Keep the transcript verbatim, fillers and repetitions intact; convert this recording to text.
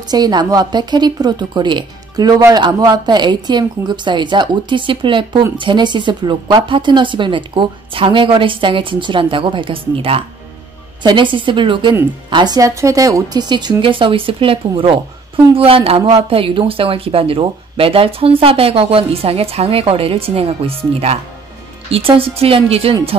블록체인 암호화폐 캐리 프로토콜이 글로벌 암호화폐 에이티엠 공급사이자 오티씨 플랫폼 제네시스 블록과 파트너십을 맺고 장외거래 시장에 진출한다고 밝혔습니다. 제네시스 블록은 아시아 최대 오티씨 중개 서비스 플랫폼으로 풍부한 암호화폐 유동성을 기반으로 매달 천사백억 원 이상의 장외거래를 진행하고 있습니다. 이천십칠 년 기준 전